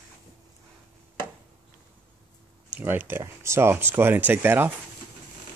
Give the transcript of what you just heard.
Right there. So let's go ahead and take that off.